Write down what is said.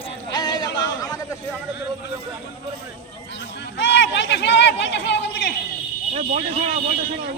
বলটা সরাও, বলটা সরাও ওখান থেকে। বলটা সরাও, বলটা সরাও।